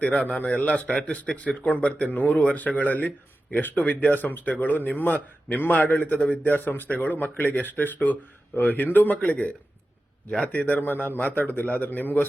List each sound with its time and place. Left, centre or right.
0.1 s a man's voice: left
9.2 s a man's voice: centre